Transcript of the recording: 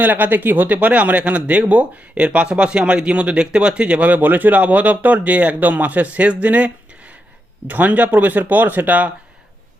এলাকাতে কি হতে পারে আমরা এখানে দেখব। এর পাশাপাশি আমরা ইতিমধ্যে দেখতে পাচ্ছি, যেভাবে বলেছিল আবহাওয়া দপ্তর যে একদম মাসের শেষ দিনে ঝঞ্ঝা প্রবেশের পর সেটা